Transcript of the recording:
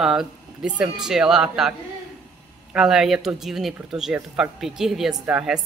Kdy jsem přijela a tak. Ale je to divný, protože je to fakt pětihvězda, hezký.